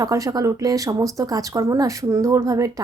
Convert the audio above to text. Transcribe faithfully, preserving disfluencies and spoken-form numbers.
সকাল সকাল উঠলে সমস্ত কাজকর্ম না সুন্দরভাবে।